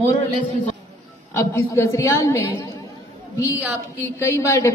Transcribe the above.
मोर और लेस। अब इस गजरियाल में भी आपकी कई बार।